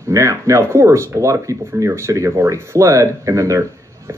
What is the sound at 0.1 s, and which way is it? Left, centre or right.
Speech, right.